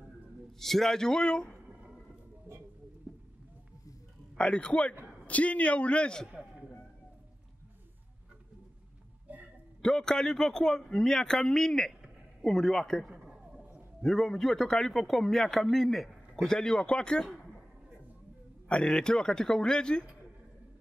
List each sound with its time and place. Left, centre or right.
0.5 s speech: centre
3.1 s a sound: centre
4.4 s a man's voice: centre
6.2 s a sound: centre
9.3 s a sound: right
9.8 s a man's voice: centre
13.3 s chop: centre
14.0 s a man's voice: centre
16.4 s speech: centre
18.7 s speech: centre